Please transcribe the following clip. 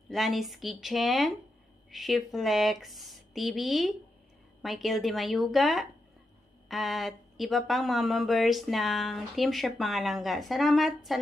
Lani's Kitchen, Shiflex TV, Michael Di Mayuga, at iba pang mga members ng Team Chef Mga Langga. Salamat.